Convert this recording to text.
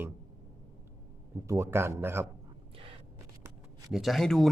เป็นตัวกันนะครับ เดี๋ยวจะให้ดู